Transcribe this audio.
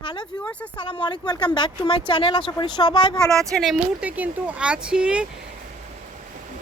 Hello viewers, আসসালামু আলাইকুম, welcome back to my channel. আশা করি সবাই ভালো আছেন। এই মুহূর্তে কিন্তু আছি।